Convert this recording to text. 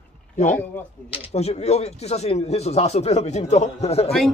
Jo? Takže jo, ty jsi asi něco zásobil, vidím to.